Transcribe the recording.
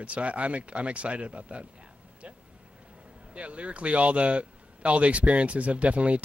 So I'm excited about that. Yeah, lyrically, all the experiences have definitely